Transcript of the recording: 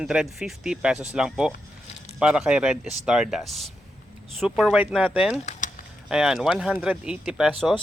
150 pesos lang po para kay Red Stardust. Super white natin, ayan, 180 pesos.